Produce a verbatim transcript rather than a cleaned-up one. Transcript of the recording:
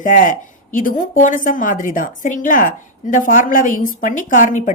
இதுவும் போன சம் மாதிரி தான், சரிங்களா? இந்த ஃபார்முலாவை யூஸ் பண்ணி காரணிப்படுத்த.